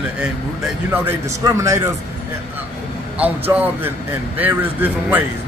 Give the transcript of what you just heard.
And they, you know, they discriminate us on jobs in various different ways.